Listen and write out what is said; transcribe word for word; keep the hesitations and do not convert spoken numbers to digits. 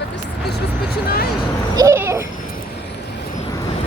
Ти, ж- ти щось починаєш?